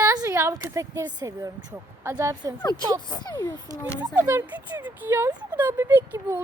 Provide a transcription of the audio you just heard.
Yavru köpekleri seviyorum çok. Acayip seviyorum. Çok tatlı. Seviyorsun ama Şu kadar küçücük ya. Şu kadar bebek gibi.